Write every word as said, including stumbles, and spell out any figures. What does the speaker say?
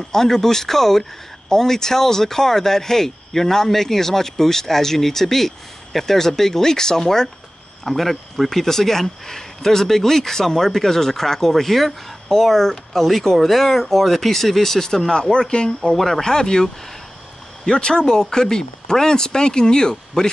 Underboost code only tells the car that, hey, you're not making as much boost as you need to be. If there's a big leak somewhere, I'm gonna repeat this again. If there's a big leak somewhere because there's a crack over here, or a leak over there, or the P C V system not working, or whatever have you, your turbo could be brand spanking new. But if